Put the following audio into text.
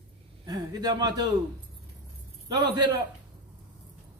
Ki tā mātou rangatira.